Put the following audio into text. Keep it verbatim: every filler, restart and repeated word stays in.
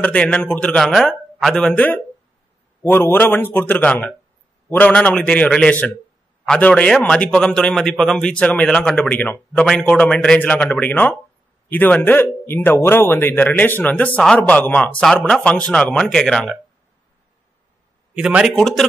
என்னன்னு கொடுத்துருக்காங்க. அது வந்து ஒரு உறவுன்னு கொடுத்துருக்காங்க. உறவுனா நம்மளுக்கு தெரியும் ரிலேஷன். அதோடைய மதிப்பகம், துணை மதிப்பகம், வீச்சகம் இதெல்லாம் கண்டுபிடிக்கணும். Domain, codomain, range எல்லாம் கண்டுபிடிக்கணும். இது வந்து இந்த உறவு வந்து இந்த ரிலேஷன் வந்து சார்பாகுமா, சார்புனா ஃபங்க்ஷன் ஆகுமான்னு கேக்குறாங்க. இது மாதிரி கொடுத்துருக்க.